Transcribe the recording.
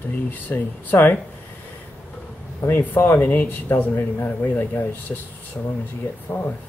D, C. So, I mean, 5 in each, it doesn't really matter where they go, it's just so long as you get 5.